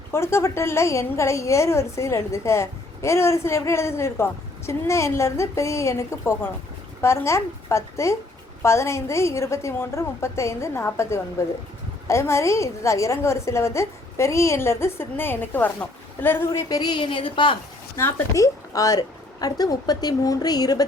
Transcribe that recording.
கொடுக்கப்பட்டுள்ள எண்களை ஏறு வரிசையில் எழுதுக. ஏறு வரிசையில் எப்படி எழுத சொல்லியிருக்கோம்? சின்ன எண்ணிலேருந்து பெரிய எண்ணுக்கு போகணும். பாருங்கள், 10, 15, 23, 35, 49. அதே மாதிரி இதுதான் இறங்கு வரிசையில் வந்து பெரிய எண்ணிலேருந்து சின்ன எண்ணுக்கு வரணும். இதில் இருக்கக்கூடிய பெரிய எண் எதுப்பா? 46. அடுத்து 33, 20.